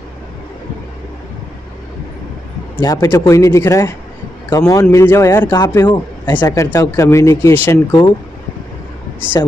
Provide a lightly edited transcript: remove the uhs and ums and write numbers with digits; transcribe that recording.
यहाँ पे तो कोई नहीं दिख रहा है। कम ऑन, मिल जाओ यार, कहाँ पे हो? ऐसा करता हूँ कम्युनिकेशन को सब।